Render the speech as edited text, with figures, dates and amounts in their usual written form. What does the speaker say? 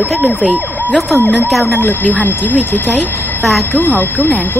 Các đơn vị, góp phần nâng cao năng lực điều hành chỉ huy chữa cháy và cứu hộ cứu nạn của.